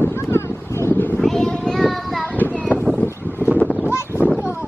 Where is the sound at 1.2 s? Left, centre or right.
Centre.